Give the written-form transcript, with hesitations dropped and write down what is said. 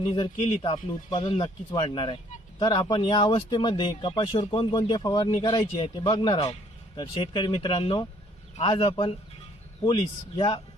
जर केली तर आपलं उत्पादन नक्कीच वाढणार आहे. तर आपण या अवस्थेमध्ये कपाशीवर कोणकोणते फवारणी करायची आहे ते बघणार आहोत. तर शेतकरी मित्रांनो, आज आपण पोलीस या.